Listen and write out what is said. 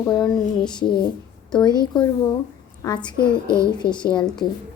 উপকরণ মিশিয়ে তৈরি করব আজকের এই ফেসিয়ালটি।